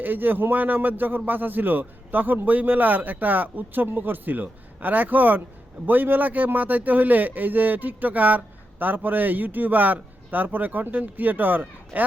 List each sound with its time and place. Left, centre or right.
0.0 s a man's voice: right